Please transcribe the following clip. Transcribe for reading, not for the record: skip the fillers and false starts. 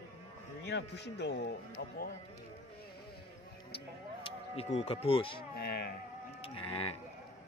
Ini bus itu apa? Iku gabus. Eh. Nah.